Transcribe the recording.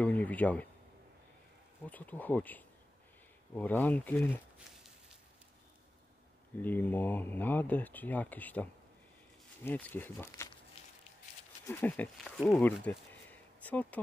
Nie widziałem. O co tu chodzi? Orangen, limonadę, czy jakieś tam niemieckie chyba. Kurde, co to?